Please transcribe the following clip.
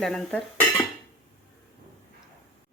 त्यानंतर.